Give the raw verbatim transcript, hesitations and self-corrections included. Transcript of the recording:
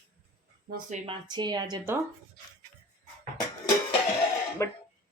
રસોઈમાં છે આજે તો. બટ.